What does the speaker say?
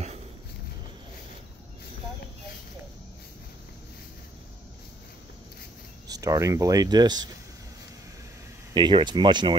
Starting blade disc. Yeah, you hear it's much noisier.